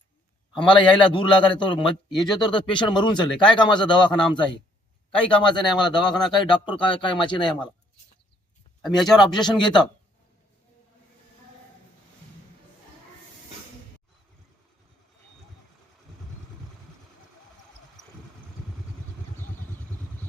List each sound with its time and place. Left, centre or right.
0.5 s a man's voice: left
5.4 s a man's voice: centre
8.8 s speech: centre
9.1 s a man's voice: centre